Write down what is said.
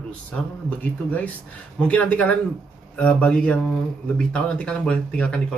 Produser begitu guys. Mungkin nanti kalian bagi yang lebih tahu nanti kalian boleh tinggalkan di kolom.